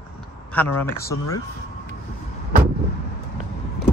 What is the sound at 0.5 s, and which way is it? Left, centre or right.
Speech, centre.